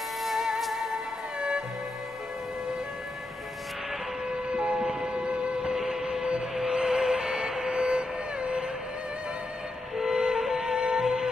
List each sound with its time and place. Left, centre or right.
0.2 s music: centre
4.3 s a sound: right
5.8 s a sound: centre
6.5 s music: centre
6.8 s music: centre
9.9 s music: centre
10.6 s music: right